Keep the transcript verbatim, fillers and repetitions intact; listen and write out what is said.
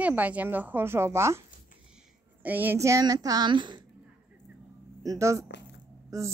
Chyba jedziemy do Chorzowa. Jedziemy tam do.